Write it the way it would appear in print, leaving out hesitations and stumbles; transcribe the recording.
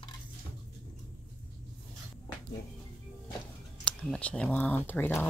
How much they want on $3?